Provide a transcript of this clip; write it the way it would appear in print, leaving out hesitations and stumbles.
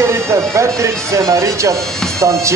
Петрич се наричат станчи.